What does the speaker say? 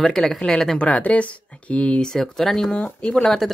Ver que la caja es la de la temporada 3. Aquí dice Doctor Ánimo. Y por la parte de